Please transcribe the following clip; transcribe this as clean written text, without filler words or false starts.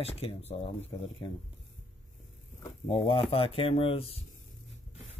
Cam. Sorry, I almost got the camera. More Wi-Fi cameras.